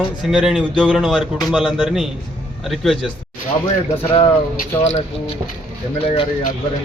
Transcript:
సింగరేణి ఉద్యోగులను, వారి కుటుంబాలందరినీ రిక్వెస్ట్ చేస్తాం. రాబోయే దసరా ఉత్సవాలకు ఎమ్మెల్యే గారి ఆధ్వర్యంలో.